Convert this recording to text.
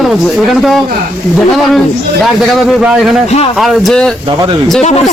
এখানে তো দেখা যাবে, দাগ দেখা যাবে বা এখানে আর যে যে।